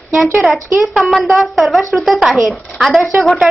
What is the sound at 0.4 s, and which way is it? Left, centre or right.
Speech, centre.